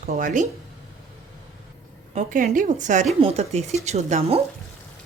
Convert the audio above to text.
కోవాలి. ఓకే అండి, ఒకసారి మూత తీసి చూద్దాము.